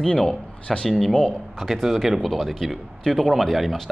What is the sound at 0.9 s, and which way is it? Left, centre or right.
Speech, centre.